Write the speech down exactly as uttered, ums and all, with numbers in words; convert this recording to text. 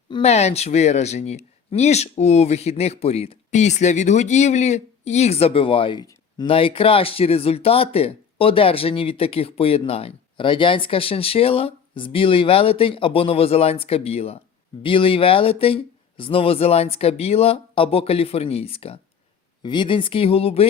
Менш виражені, ніж у вихідних порід. Після відгодівлі їх забивають. Найкращі результати, одержані від таких поєднань: радянська шиншила з білий велетень або новозеландська біла, білий велетень з новозеландська біла або каліфорнійська, віденський голубий.